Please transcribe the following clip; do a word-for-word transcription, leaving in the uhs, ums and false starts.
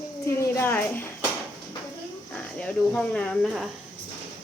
ที่นี่ได้ อ่าเดี๋ยวดูห้องน้ำนะคะ